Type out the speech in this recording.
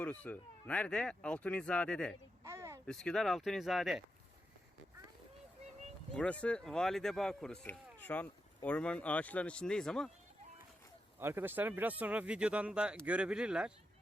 Korusu. Nerede? Altunizade'de. Evet. Üsküdar Altunizade. Burası Validebağ Korusu. Şu an ormanın ağaçların içindeyiz ama arkadaşlarım biraz sonra videodan da görebilirler.